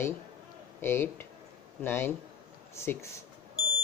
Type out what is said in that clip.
896।